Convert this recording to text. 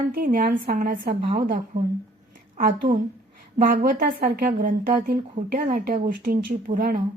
ज्ञान सांगण्याचा भाव दाखवून आतून भागवतासारख्या ग्रंथातील खोट्या नाट्या गोष्टींची पुराणं.